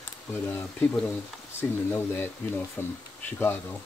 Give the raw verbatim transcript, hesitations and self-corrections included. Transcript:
But uh, people don't seem to know that, you know, from Chicago.